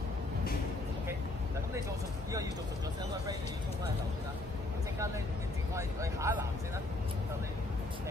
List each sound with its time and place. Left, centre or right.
5.8 s speech: centre